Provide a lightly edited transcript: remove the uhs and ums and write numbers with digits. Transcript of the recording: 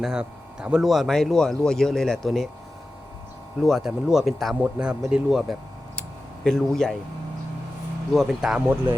นะครับ ถามว่ารั่วไหมรั่วรั่วเยอะเลยแหละตัวนี้ รั่วแต่มันรั่วเป็นตามดนะครับ ไม่ได้รั่วแบบ เป็นรูใหญ่ รั่วเป็นตามดเลย